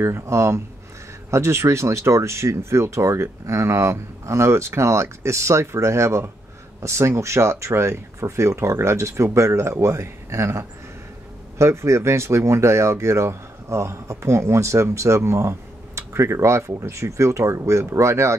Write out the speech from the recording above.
I just recently started shooting field target, and I know it's kind of like it's safer to have a single shot tray for field target. I just feel better that way, and hopefully eventually one day I'll get a .177 Crickett rifle to shoot field target with. But right now I